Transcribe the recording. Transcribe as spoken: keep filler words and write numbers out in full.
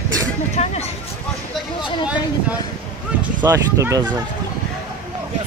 Sakit dur, biraz sakit.